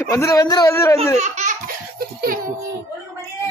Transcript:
வந்துரு வந்துரு வந்துரு வந்துரு.